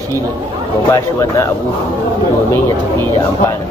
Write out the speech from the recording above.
Shine mu ba shi wannan abu domin ya tafi ya amfana.